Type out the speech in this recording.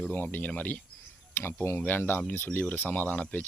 விடுவோம் அப்படிங்கிற மாதிரி. அப்போது வேண்டாம் அப்படின்னு சொல்லி ஒரு சமாதான பேச்சு.